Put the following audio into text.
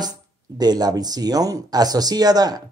De la visión asociada.